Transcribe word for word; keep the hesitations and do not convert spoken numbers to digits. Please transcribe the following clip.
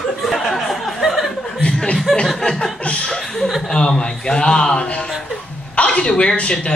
Oh my God. I like to do weird shit though.